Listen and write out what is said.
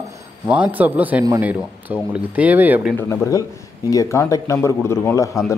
வாட்ஸ்அப்பில் சென்ட் பண்ணிடுவோம். ஸோ உங்களுக்கு தேவை அப்படின்ற நபர்கள் இங்கே கான்டாக்ட் நம்பர் கொடுத்துருக்கோம்ல, அந்த